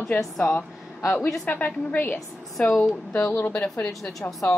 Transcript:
Just saw, we just got back from Vegas, so the little bit of footage that y'all saw.